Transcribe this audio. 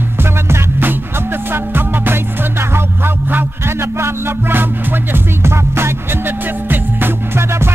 Feeling that heat of the sun on my face and the ho, ho, ho, and a bottle of rum. When you see my flag in the distance, you better run.